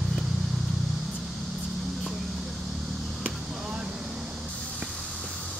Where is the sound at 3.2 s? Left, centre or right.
Right.